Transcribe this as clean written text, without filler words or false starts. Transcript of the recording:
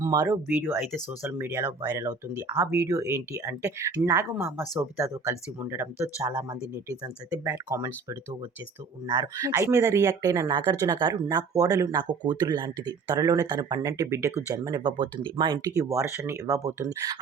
మరో వీడియో అయితే సోషల్ మీడియాలో వైరల్ అవుతుంది. ఆ వీడియో ఏంటి అంటే నాగమామ శోభితతో కలిసి ఉండడంతో చాలా మంది నెటిజన్స్ అయితే బ్యాడ్ కామెంట్స్ పెడుతూ వచ్చేస్తూ ఉన్నారు. అయితే మీద రియాక్ట్ అయిన నాగార్జున గారు, నా కోడలు నాకు కూతురు లాంటిది. త్వరలోనే తను పండంటి బిడ్డకు జన్మనివ్వబోతుంది. మా ఇంటికి వారసుని ఇవ్వబోతుంది.